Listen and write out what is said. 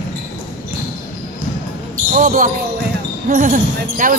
Oh, block. Oh, wow. That was.